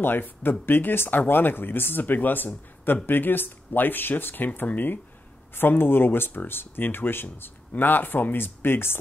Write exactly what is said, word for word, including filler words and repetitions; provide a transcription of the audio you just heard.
Life, the biggest, ironically, this is a big lesson, the biggest life shifts came from me, from the little whispers, the intuitions, not from these big